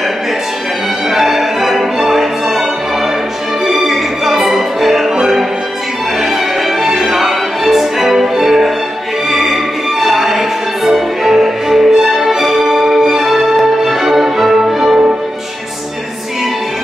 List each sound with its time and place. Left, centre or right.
1.1 s music: centre